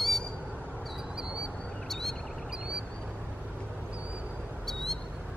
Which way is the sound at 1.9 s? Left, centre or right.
Centre.